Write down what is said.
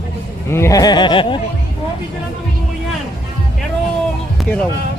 Kopi lang tubo yan. Pero Raw.